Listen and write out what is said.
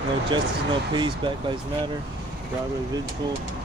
No justice, no peace. Black Lives Matter. Robert Vigil.